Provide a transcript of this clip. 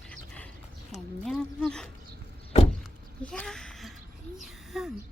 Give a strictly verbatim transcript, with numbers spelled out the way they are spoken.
안녕. 야, 안녕.